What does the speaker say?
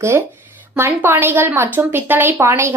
மண்பானைகள் மற்றும் பித்தளை பானைகள்.